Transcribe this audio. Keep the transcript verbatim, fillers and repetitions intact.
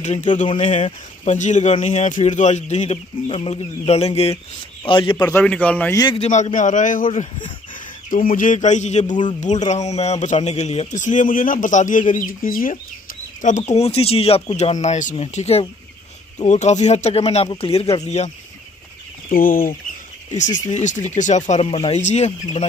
Drinker धोने हैं, पंजी लगानी है, फिर तो आज नहीं मतलब डालेंगे, आज ये पर्दा भी निकालना है, ये एक दिमाग में आ रहा है। और तो मुझे कई चीज़ें भूल भूल रहा हूँ मैं बताने के लिए, इसलिए मुझे ना बता दिया कीजिए तो अब कौन सी चीज़ आपको जानना है इसमें, ठीक है। तो वो काफ़ी हद तक मैंने आपको क्लियर कर दिया। तो इस इस तरीके से आप फार्म बनाइए बना।